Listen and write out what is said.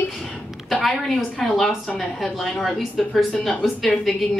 The irony was kind of lost on that headline, or at least the person that was there thinking.